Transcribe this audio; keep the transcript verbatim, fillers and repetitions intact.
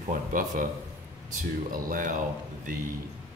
Point buffer to allow the